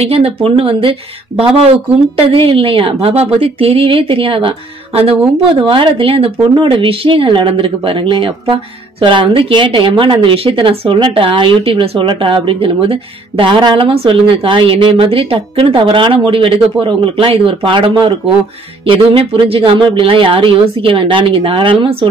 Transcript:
அந்த பொண்ணு வந்து பாபாவை கும்பிட்டதே இல்லையா, பாபா பத்தி தெரியவே தெரியாதான். அந்த 9 வாரத்துல அந்த பொண்ணோட விஷயங்கள் நடந்திருக்கு பாருங்களேன். அப்பா. ஸோ நான் வந்து கேட்டேன், ஏம்மா நான் அந்த விஷயத்த நான் சொல்லட்டா, யூடியூப்ல சொல்லட்டா அப்படின்னு சொல்லும்போது, தாராளமா சொல்லுங்கக்கா, என்னைய மாதிரி டக்குன்னு தவறான முடிவு எடுக்க போறவங்களுக்குலாம் இது ஒரு பாடமா இருக்கும், எதுவுமே புரிஞ்சுக்காம இப்படிலாம் யாரும் யோசிக்க வேண்டாம், நீங்க தாராளமா.